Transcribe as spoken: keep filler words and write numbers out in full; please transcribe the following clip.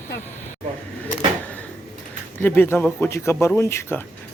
Для бедного котика Барончика.